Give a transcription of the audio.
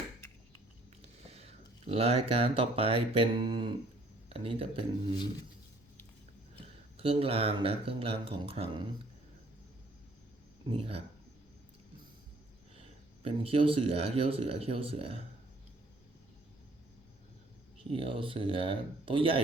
รายการต่อไปเป็น อันนี้จะเป็น เครื่องรางนะ เครื่องรางของขลัง นี่ครับ เป็นเขี้ยวเสือเขี้ยวเสือเขี้ยวเสือ เขี้ยวเสือตัวใหญ่